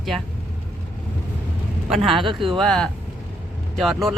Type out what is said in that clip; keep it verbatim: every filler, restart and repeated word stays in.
จ้ะ ปัญหาก็คือว่า จอดรถ